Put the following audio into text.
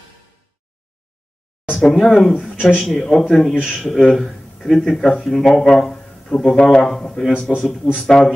Wspomniałem wcześniej o tym, iż krytyka filmowa próbowała w pewien sposób ustawić.